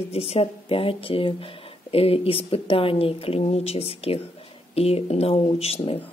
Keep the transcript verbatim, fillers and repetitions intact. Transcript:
шестьдесят пять испытаний клинических и научных.